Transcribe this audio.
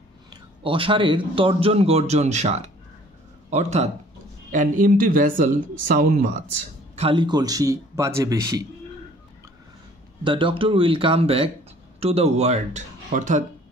অসারের তর্জন গর্জন সার, অর্থাৎ an empty vessel sound much, খালি কলসি বাজে বেশি। The doctor will come back to the ward, অর্থাৎ।